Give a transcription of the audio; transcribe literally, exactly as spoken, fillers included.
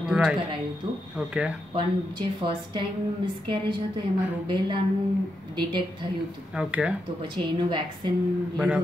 બધું જ કરાયું હતું. ઓકે. પણ જે first time miscarriage હતું એમાં રૂબેલાનું ડિટેક્ટ થયું હતું. ઓકે. તો પછી એનું વેક્સિન બરાબર.